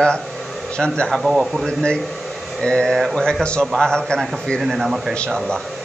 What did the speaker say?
Shanta xabo waa ku ridnay. Wixii ka soo baxa halkan aan ka fiirinaynaa marka, insha Allah.